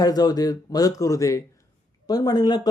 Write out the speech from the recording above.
बाहेर जाऊ दे, मदत करू दे. पण मानिनीला.